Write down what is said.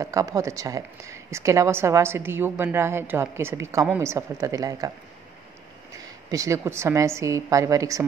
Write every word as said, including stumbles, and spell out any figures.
तक का बहुत अच्छा है। इसके अलावा सर्वार्थ सिद्धि योग बन रहा है जो आपके सभी कामों में सफलता दिलाएगा। पिछले कुछ समय से पारिवारिक।